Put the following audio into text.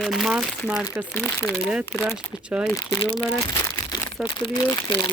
Mars markasının şöyle tıraş bıçağı ikili olarak satılıyor. Şöyle.